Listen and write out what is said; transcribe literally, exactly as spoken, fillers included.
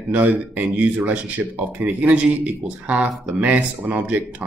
Know and use the relationship of kinetic energy equals half the mass of an object times